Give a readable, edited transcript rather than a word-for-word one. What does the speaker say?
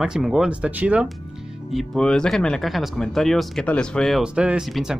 Maximum Gold, está chido. Y pues déjenme en la caja en los comentarios qué tal les fue a ustedes, si piensan